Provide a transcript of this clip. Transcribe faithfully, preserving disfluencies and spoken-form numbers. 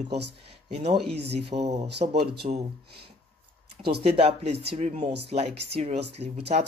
Because e no easy for somebody to to stay that place three months, like seriously, without.